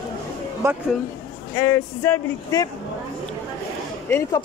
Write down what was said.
Bakın sizler birlikte Yeni Kapı.